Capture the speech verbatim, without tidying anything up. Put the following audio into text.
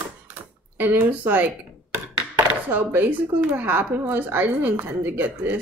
And it was like, so basically what happened was I didn't intend to get this.